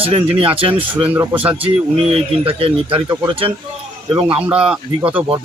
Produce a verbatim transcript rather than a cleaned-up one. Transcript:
President যিনি আছেন সুরেন্দ্র প্রসাদজি, উনি এই দিনটাকে নির্ধারিত করেছেন এবং আমরা বিগত।